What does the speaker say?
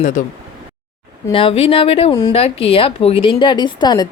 നവീൻ അവിടെ ഉണ്ടാക്കിയ പുകിലിന്റെ അടിസ്ഥാനത്തിൽ.